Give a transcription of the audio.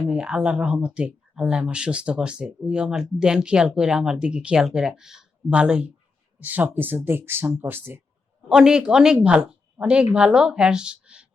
আমি আল্লাহর রহমতে আল্লাহ আমার সুস্থ করছে। ওই আমার ধ্যান খেয়াল করে, আমার দিকে খেয়াল করে ভালোই সবকিছু দেখশন করছে। অনেক অনেক ভালো, অনেক ভালো। হ্যাঁ।